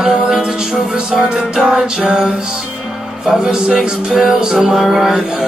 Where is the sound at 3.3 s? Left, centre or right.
Centre.